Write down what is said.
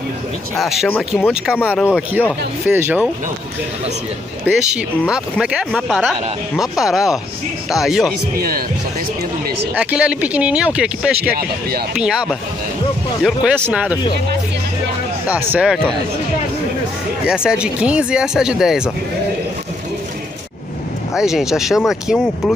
Achamos aqui um monte de camarão aqui, ó. Feijão. Não, na bacia. Peixe, como é que é? Mapará? Mapará, ó. Tá aí, ó. Espinha, só tem espinha do meio. Só. É aquele ali pequenininho é o quê? Que peixe que é? Piaba. Pinhaba. É. Eu não conheço nada, filho. Tá certo, ó. E essa é de 15 e essa é de 10, ó. Aí, gente, achamos aqui um plug.